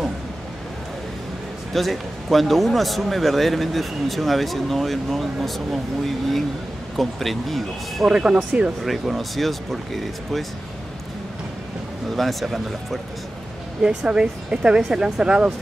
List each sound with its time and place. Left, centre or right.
1.7 s speech: centre
8.1 s speech: centre
8.8 s speech: centre
12.2 s speech: centre
13.8 s speech: centre